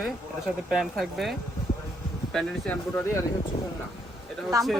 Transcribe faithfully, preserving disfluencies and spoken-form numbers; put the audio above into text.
এটার সাথে প্যান্ট থাকবে, প্যান্টের নিচে এমব্রয়ডারি, আর এই হচ্ছে ওড়না। এটা হচ্ছে।